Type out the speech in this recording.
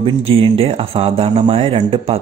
ജീനിന്റെ അസാധാരണമായ രണ്ട്